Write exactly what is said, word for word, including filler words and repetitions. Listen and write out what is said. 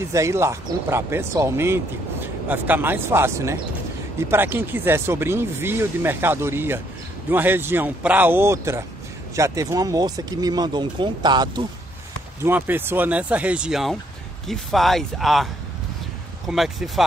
Quiser ir lá comprar pessoalmente, vai ficar mais fácil, né? E para quem quiser sobre envio de mercadoria de uma região para outra, já teve uma moça que me mandou um contato de uma pessoa nessa região que faz a, como é que se fala?